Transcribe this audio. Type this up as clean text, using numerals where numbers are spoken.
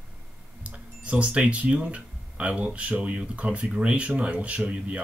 So stay tuned. I will show you the configuration, I will show you the